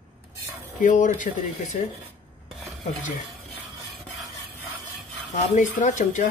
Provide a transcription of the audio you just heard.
कि और अच्छे तरीके से पक जाए। आपने इस तरह चमचा।